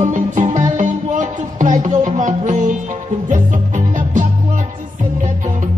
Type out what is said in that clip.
Into my lane, want to fly out my brains. Them dress up in a black, want to sell their.